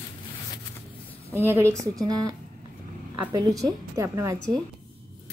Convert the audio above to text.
અહીંયા આગળ એક સૂચના આપેલું છે, તે આપણે વાંચીએ.